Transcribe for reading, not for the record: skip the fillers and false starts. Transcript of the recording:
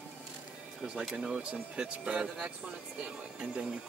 Because, like, I know it's in Pittsburgh. Yeah, the next one it's Stanwick. And then you